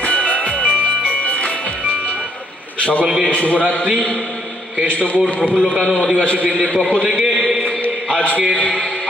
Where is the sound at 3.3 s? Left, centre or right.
Left.